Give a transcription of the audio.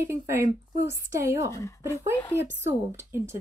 Shaving foam will stay on, but it won't be absorbed into